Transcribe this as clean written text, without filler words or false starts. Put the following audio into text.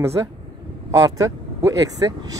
Kırmızı artı, bu eksi.